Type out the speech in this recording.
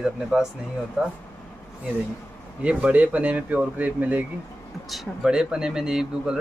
अपने पास नहीं होता। ये देखिए, ये बड़े पने में प्योर क्रेप मिलेगी। अच्छा। बड़े पने में navy blue colour.